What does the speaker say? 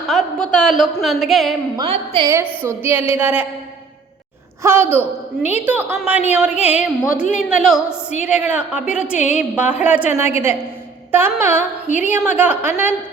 ಅದ್ಭುತ ಲುಕ್ನೊಂದಿಗೆ ಮತ್ತೆ ಸುದ್ದಿಯಲ್ಲಿದ್ದಾರೆ. ಹೌದು, ನೀತು ಅಂಬಾನಿ ಅವರಿಗೆ ಮೊದಲಿನಿಂದಲೂ ಸೀರೆಗಳ ಅಭಿರುಚಿ ಬಹಳ ಚೆನ್ನಾಗಿದೆ. ತಮ್ಮ ಹಿರಿಯ ಮಗ ಅನಂತ್.